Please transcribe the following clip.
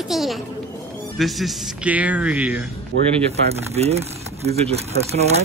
This is scary. We're going to get 5 of these. These are just personal ones.